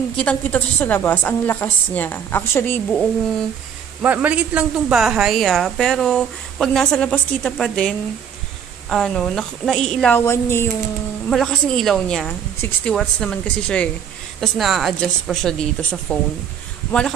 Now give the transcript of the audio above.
Kitang-kita siya sa labas. Ang lakas niya. Actually, maliit lang tong bahay ah. Pero pag nasa labas, kita pa din. Ano, naiilawan niya yung, malakas yung ilaw niya. 60 watts naman kasi siya eh. Tapos na-adjust pa siya dito sa phone. Malakas.